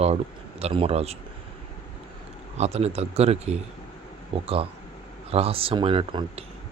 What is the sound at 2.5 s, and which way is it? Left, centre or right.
Speech, right.